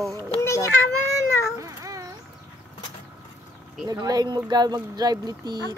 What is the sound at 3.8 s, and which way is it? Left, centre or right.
Speech, right.